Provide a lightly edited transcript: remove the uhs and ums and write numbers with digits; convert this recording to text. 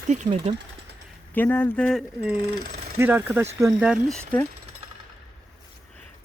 Dikmedim. Genelde bir arkadaş göndermişti.